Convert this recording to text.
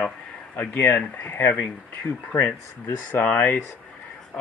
Again, having two prints this size,